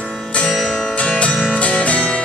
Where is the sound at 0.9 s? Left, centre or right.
Left.